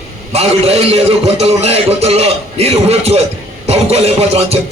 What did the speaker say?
మాకు డ్రైన్ లేదు, గుంతలు ఉన్నాయి, గుంతల్లో నీళ్లు తవ్వుకోలేకపోతున్నాం అని.